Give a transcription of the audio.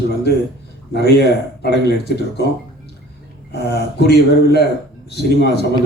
வந்து நிறைய படங்கள் எடுத்துகிட்டு இருக்கோம். கூடிய விரைவில் சினிமா சம்மந்த.